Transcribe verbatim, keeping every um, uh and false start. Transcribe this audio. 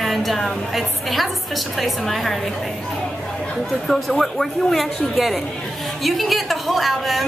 And um, it's, it has a special place in my heart, I think. Okay, cool. So where, where can we actually get it? You can get the whole album.